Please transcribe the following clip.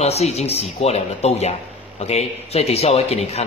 呢是已经洗过了的豆芽，OK，所以等一下我会给你看。